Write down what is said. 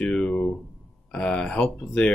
To help their